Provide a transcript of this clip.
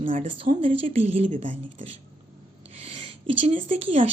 Son derece bilgili bir benliktir. İçinizdeki